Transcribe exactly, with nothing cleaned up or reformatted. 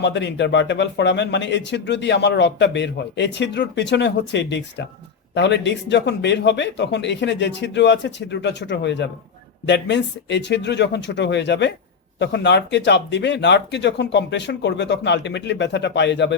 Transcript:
আমাদের intervertebral foramen, মানে এই ছিদ্র দিয়ে আমার রগটা বের হয়। এই ছিদ্রর পিছনে হচ্ছে এই ডিস্কটা। তাহলে ডিস্ক যখন বের হবে তখন এখানে যে ছিদ্র আছে ছিদ্রটা ছোট হয়ে যাবে। That means এই ছিদ্র যখন ছোট হয়ে যাবে তখন নার্ভকে চাপ দিবে, নার্ভকে যখন কম্প্রেশন করবে তখন আলটিমেটলি ব্যথাটা পায়ে যাবে।